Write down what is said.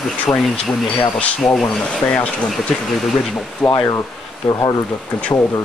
The trains, when you have a slow one and a fast one, particularly the original Flyer, they're harder to control their